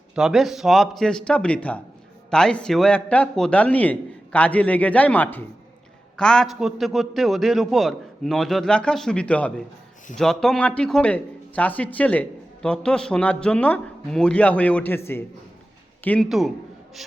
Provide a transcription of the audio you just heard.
তবে সব চেষ্টা বৃথা। তাই সেও একটা কোদাল নিয়ে কাজে লেগে যায় মাঠে। কাজ করতে করতে ওদের উপর নজর রাখা সুবিধে হবে। যত মাটি খোঁড়ে চাষির ছেলে, তত সোনার জন্য মরিয়া হয়ে ওঠে সে। কিন্তু।